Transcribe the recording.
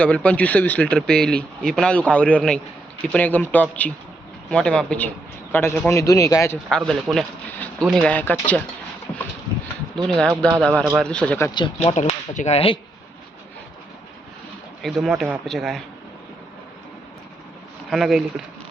25-26 litre पेली. ही पण अजून कावरीवर नाही. ही पण एकदम टॉपची, मोठ्या मापाची. काढायच्या कोणी दोन्ही गायाच्या अर्ध्याला कोण्या, दोन्ही गाया कच्च्या, दोन्ही गाया 10-10, 12-12 दिवसाच्या कच्च्या, मोठ्या मापाच्या गाय आहे, एकदम मोठ्या मापाच्या गाया. हा ना गाईल इकडे.